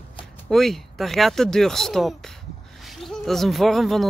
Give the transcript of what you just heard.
Oei, daar gaat de deurstop. Dat is een vorm van